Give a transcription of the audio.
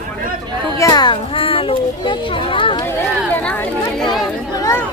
ทุกอย่าง 5 รูปีนะคะร้านนี้เลย